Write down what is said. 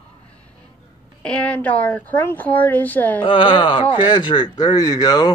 And our chrome card is a Kedrick. There you go.